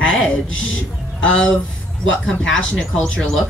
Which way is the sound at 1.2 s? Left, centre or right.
Centre.